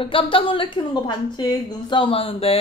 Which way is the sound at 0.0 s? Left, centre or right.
Left.